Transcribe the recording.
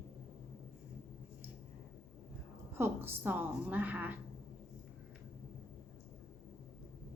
62 นะคะ